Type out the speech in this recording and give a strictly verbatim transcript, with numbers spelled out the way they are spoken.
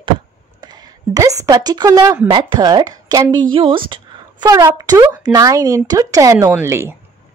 This particular method can be used for up to nine into ten only.